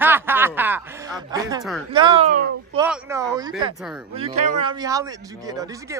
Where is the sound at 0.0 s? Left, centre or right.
Centre.